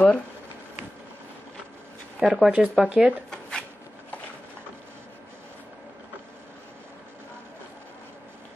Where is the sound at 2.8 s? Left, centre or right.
Centre.